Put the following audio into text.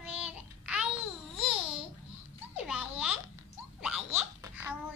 Where are you? Here I am. Here I am. How